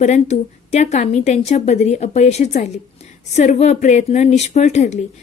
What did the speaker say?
परंतु त्या कामी त्यांच्या पदरी अपयशच आले. सर्व प्रयत्न निष्फळ ठरले.